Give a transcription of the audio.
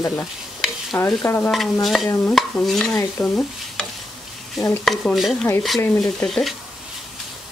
ഉണ്ടല്ലോ, ആ ഒരു കളറാവുന്ന വരെ ഒന്ന് നന്നായിട്ടൊന്ന് ഇളക്കിക്കൊണ്ട് ഹൈ ഫ്ലെയിമിലിട്ടിട്ട്.